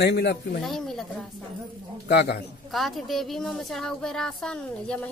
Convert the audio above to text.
नहीं मिला आपकी? नहीं मिलत राशन। का कहा? कहा थी देवी में चढ़ाउबे राशन या।